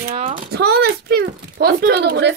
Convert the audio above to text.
처음에 스핀 버스터도.